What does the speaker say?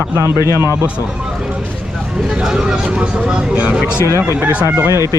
Number niya mga boss oh. Yan, fix nyo lang kung interesado kayo. Ito.